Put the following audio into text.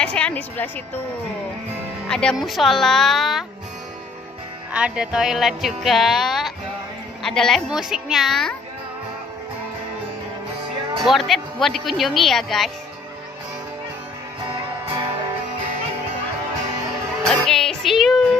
Lesehan di sebelah situ. Ada musola, ada toilet juga, ada live musiknya. Worth it buat dikunjungi ya guys. Oke, see you.